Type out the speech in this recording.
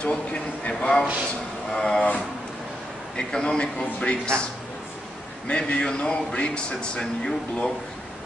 Talking about economic of BRICS. Maybe you know BRICS, it's a new bloc.